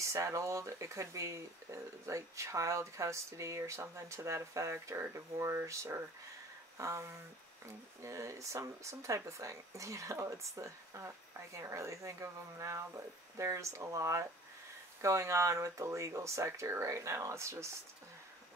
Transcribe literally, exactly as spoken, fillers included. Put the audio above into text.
Settled. It could be uh, like child custody or something to that effect, or divorce, or um, some some type of thing. You know, it's the, uh, I can't really think of them now, but there's a lot going on with the legal sector right now. It's just